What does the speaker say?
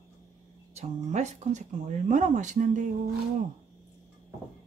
정말 새콤새콤 얼마나 맛있는데요.